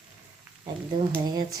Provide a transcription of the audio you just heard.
একদম হয়ে গেছে।